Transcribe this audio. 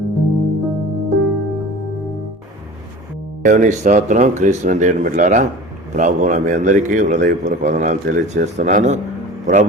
దేవుని స్తోత్రం. క్రీస్తునందు దేవుని బిడ్డలారా, ప్రభు మీ అందరికీ హృదయపూర్వక వందనాలు తెలియజేస్తున్నాను. ప్రభు.